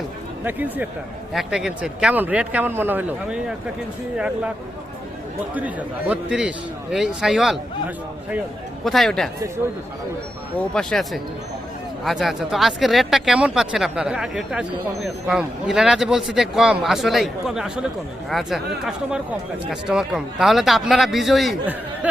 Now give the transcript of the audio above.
না, কিনছি একটা। একটা কিনছেন। কেমন রেট, কেমন মনে হলো? আমি একটা কিনছি 1,32,000। 32। এই সাইওয়াল? কোথায় ওটা? ও পাশে আছে। আচ্ছা আচ্ছা, তো আজকে রেটটা কেমন পাচ্ছেন আপনারা? এটা আজকে কমে আছে। কম। ইনারা যে বলছে যে কম, আসলেই? কমে, আসলে কমে। আচ্ছা। কাস্টমার কম। কাস্টমার কম, তাহলে তো আপনারা বিজয়ী।